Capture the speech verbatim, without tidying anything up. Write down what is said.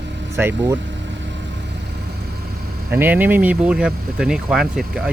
ใส่บูท อันนี้อันนี้ไม่มีบูทครับแต่ตัวนี้คว้านเสร็จก็เอา